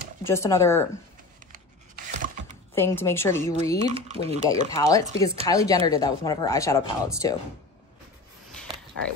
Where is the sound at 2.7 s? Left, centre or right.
Centre.